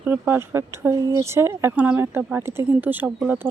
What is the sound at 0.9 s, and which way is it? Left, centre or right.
Speech, right.